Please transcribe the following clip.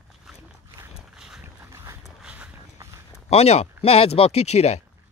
Anya, mehetsz be a kicsire.